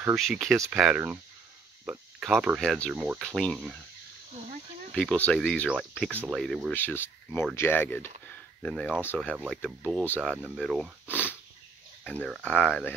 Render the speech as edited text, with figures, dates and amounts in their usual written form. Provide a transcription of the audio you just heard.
Hershey Kiss pattern, but Copperheads are more clean. People say these are like pixelated, where it's just more jagged. Then they also have like the bullseye in the middle, and their eye, they